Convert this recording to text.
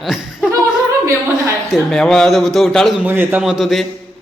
ઉઠો ઉઠો ઉઠો, મહેમાન આયા. તે મહેમાન આવ્યો તો ઉઠાડું છું, હું હેતામાં હતો તે.